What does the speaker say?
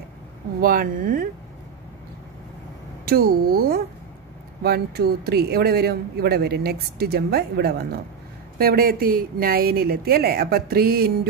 1 2 1 2 3 എവിടെ വരും? ഇവിടെ വരും. നെക്സ്റ്റ് ജമ്പ് ഇവിടെ വന്നു. അപ്പോൾ എവിടെ എത്തി? 9-ലെത്തി അല്ലേ? അപ്പോൾ 3 ×